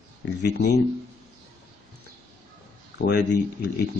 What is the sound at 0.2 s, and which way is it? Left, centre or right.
Speech, left.